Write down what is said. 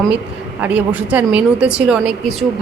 অমিত আড়িয়ে বসেছে। আর মেনুতে ছিল অনেক কিছু।